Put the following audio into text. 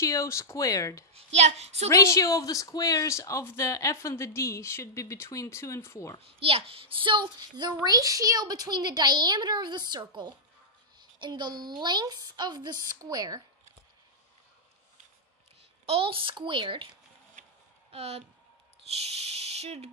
Squared. Yeah, so ratio of the squares of the F and the D should be between 2 and 4. Yeah, so the ratio between the diameter of the circle and the length of the square, all squared, should